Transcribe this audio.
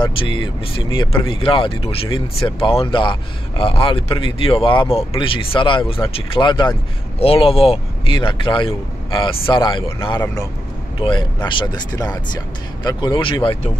Znači, mislim, nije prvi grad, idu Živinice, pa onda, ali prvi dio vamo bliži Sarajevu, znači Kladanj, Olovo i na kraju Sarajevo, naravno, to je naša destinacija. Tako da uživajte u